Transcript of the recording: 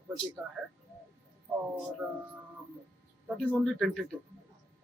बजे का है और that is only tentative.